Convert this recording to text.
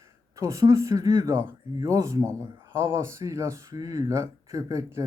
Tosunu sürdüğü dağ, Yozmalı, havasıyla, suyuyla, köpekleri.